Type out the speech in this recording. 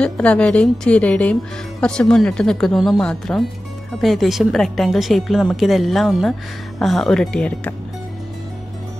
റവയുടെയും ചീരയുടെയും കുറച്ച് മുന്നിട്ട് നിൽക്കുന്നു എന്ന് മാത്രം. അപ്പോൾ ഏകദേശം റെക്റ്റാങ്കിൾ ഷേപ്പിൽ നമുക്കിതെല്ലാം ഒന്ന് ഉരുട്ടിയെടുക്കാം.